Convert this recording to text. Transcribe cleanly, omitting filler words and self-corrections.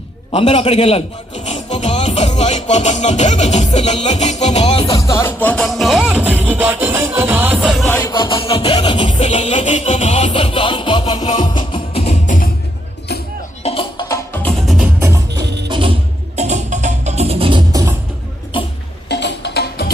అందరూ అక్కడికి వెళ్ళాలి. రూపమా సర్వాయి పాపన్న, పేద గుడిసెలల్ల దీపమా సర్దారు పాపన్న. తిరుగుబాటు రూపమా సర్వాయి పాపన్న, పేద గుడిసెలల్ల దీపమా సర్దారు పాపన్న.